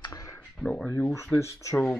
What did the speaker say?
No, I use this to